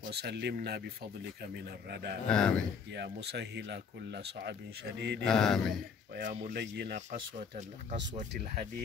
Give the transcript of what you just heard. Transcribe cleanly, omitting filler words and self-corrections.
وسلمنا بفضلك من الردى. آمين. يا مسهل كل صعب شديد. آمين. ويا ملين قسوة الحديد.